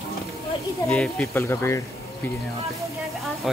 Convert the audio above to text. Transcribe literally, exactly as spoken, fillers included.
और इधर आइए, ये पीपल का पेड़ भी है यहाँ पे। आप लोग यहाँ पे आ। और।